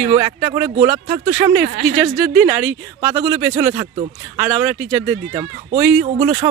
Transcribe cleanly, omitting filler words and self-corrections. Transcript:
একটা করে গোলাপ থাকতো সামনে টিচার্স ডের দিন, আর এই পাতাগুলো পেছনে থাকতো, আর আমরা টিচারদের দিতাম। ওগুলো সব।